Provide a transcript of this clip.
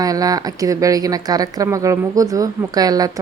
ಎಲ್ಲ ಆಕಿದ ಬೆಳಗಿನ ಕಾರ್ಯಕ್ರಮಗಳು ಮುಗಿದು ಮುಖ ಎಲ್ಲ.